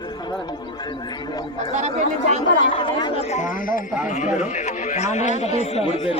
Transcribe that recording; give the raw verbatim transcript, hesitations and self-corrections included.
ఊరి పేరు?